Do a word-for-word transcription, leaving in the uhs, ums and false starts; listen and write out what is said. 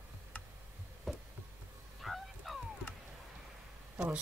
That was